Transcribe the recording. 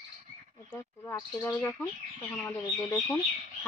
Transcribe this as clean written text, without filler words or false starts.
এটা পুরো আটকে যাবে যখন, তখন আমাদের রেডি। দেখুন।